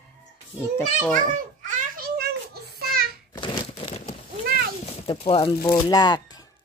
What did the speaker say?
Dito po. Akin ang isa. Nay. Ito po ang bulak.